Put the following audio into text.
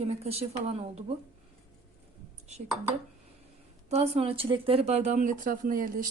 Yemek kaşığı falan oldu bu. Bu şekilde. Daha sonra çilekleri bardağımın etrafına yerleştirdim.